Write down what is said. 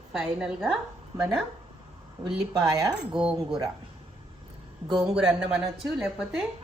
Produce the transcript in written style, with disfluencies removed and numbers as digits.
ఫైనల్గా మన ఉల్లిపాయ గోంగూర అన్నం అనొచ్చు, లేకపోతే.